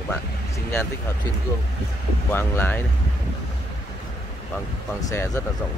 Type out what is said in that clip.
Bạn xi nhan tích hợp trên gương, khoang lái này, khoang xe rất là rộng.